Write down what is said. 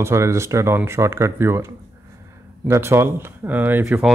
Also registered on ShortcutViewer. That's all. If you found